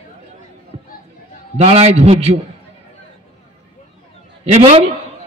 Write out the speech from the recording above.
দাঁড়ায় ধৈর্য। এবং